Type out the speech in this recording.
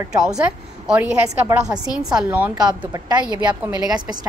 Trouser और ये है इसका बड़ा हसीन सा लॉन का दुपट्टा, ये भी आपको मिलेगा। इस पर।